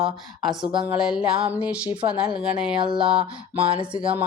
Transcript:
അസുഖങ്ങളെല്ലാം നീ ശിഫ നൽകണേ അല്ലാ. മാനസികമായ.